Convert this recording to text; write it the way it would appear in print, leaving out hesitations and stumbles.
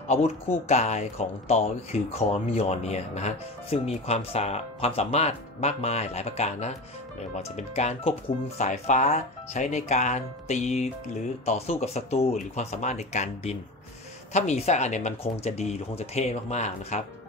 อาวุธคู่กายของตอก็คือคอมิออเนียนะฮะซึ่งมีความสามารถมากมายหลายประการนะไม่ว่าจะเป็นการควบคุมสายฟ้าใช้ในการตีหรือต่อสู้กับศัตรูหรือความสามารถในการบิน ถ้ามีสักอันเนี่ยมันคงจะดีหรือคงจะเท่มากๆนะครับ